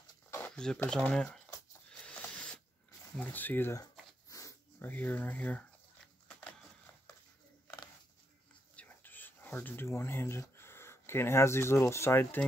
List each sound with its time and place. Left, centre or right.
0.5 s a sound: centre
1.1 s speech: centre
1.9 s a sound: centre
3.2 s speech: left
4.3 s dog: left
4.7 s speech: left
6.2 s a sound: centre
8.7 s whispering: left
9.8 s speech: left